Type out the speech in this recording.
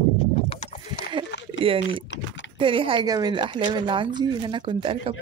يعني تاني حاجة من الأحلام اللي عندي إن أنا كنت أركب.